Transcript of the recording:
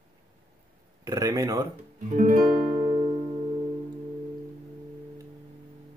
Re menor.